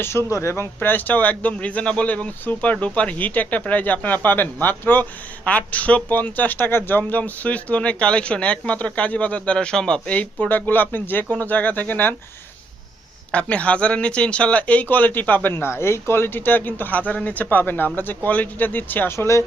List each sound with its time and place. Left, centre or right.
0.0 s speech: left
0.8 s speech: left
10.4 s speech: left
13.3 s speech: left
19.1 s speech: left